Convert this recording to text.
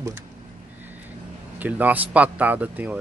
Que ele dá umas patadas, tem hora.